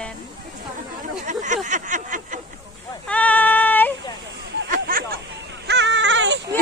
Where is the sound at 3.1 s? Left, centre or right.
Centre.